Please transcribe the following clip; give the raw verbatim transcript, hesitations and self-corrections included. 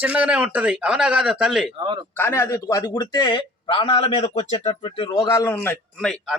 చిన్నగానే ఉంటది, అవునా కాదా తల్లి? కానీ అది అది కుడితే ప్రాణాల మీదకి వచ్చేటటువంటి రోగాలు ఉన్నాయి ఉన్నాయి.